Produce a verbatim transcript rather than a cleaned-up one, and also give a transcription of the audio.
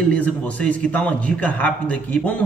Beleza com vocês? Que tá uma dica rápida aqui, como